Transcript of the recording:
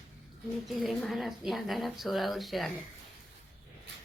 आणि चिले महाराज या घरात 16 वर्ष आले.